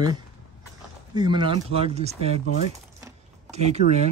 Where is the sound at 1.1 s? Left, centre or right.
Centre.